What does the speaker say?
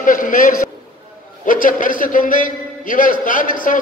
Mayers వచ్చే పరిస్థితి ఉంది. ఇవాళ స్థానిక సంస్థ.